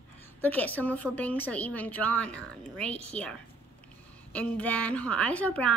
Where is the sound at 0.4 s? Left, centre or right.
Centre.